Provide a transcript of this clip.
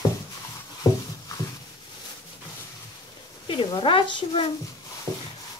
Переворачиваем.